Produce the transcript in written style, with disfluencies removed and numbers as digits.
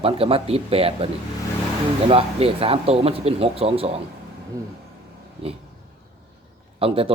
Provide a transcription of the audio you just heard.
มันก็มาติด8บัดนี้ เห็นปะเลขสามโตวมันสิเป็น622นี่ เอาแต่ตัว